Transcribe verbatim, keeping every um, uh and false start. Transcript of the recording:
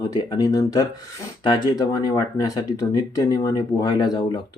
होते आणि नंतर ताजेतवाने वाटण्यासाठी तो नित्यनेमाने पोहायला जाऊ लागतो.